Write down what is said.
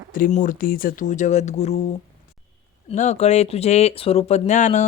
त्रिमूर्तीच तू जगद्गुरु. न कळे तुझे स्वरूपज्ञान.